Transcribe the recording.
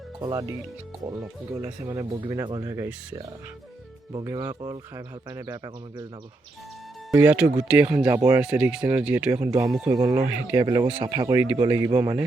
কলা দিল কল নতুনকৈ ওলাইছে, মানে বগীবিনা কল হয় গাইছ। বগীবিনা কল খাই ভাল পায় নে বেয়া পায়, কমেণ্ট কৰি জনাব। ইয়াতো গোটেই এখন জাবৰ আছে, দেখিছে ন? যিহেতু এখন দুৱাৰমুখ হৈ গ'ল ন, এতিয়া এইবিলাকো চাফা কৰি দিব লাগিব মানে।